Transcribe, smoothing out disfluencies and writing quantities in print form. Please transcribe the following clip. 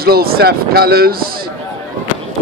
Little SAF colors.